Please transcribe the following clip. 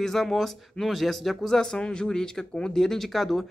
Amos, num gesto de acusação jurídica com o dedo indicador,